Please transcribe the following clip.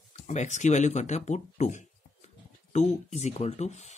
अब x की value करते हैं put 2, 2 is equal to.